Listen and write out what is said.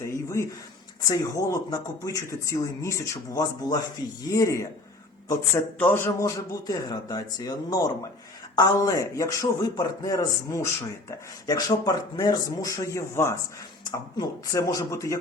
І ви цей голод накопичуєте цілий місяць, щоб у вас була феєрія, то це теж може бути градація норми. Але якщо ви партнера змушуєте, якщо партнер змушує вас, ну, це може бути як.